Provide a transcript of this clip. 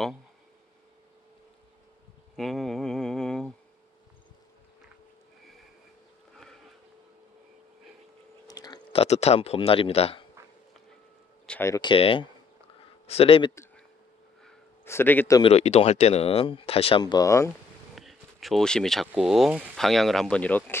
따뜻한 봄날입니다. 자, 이렇게 쓰레기 더미로 이동할 때는 다시 한번 조심히 잡고 방향을 한번 이렇게.